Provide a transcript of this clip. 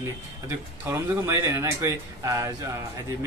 ꯑꯗꯨ ꯊꯧꯔꯝꯗꯨꯒ ꯃꯔꯤ ꯂꯩꯅꯅ ꯑꯩꯈꯣꯏ ꯍꯥꯏꯗꯤ।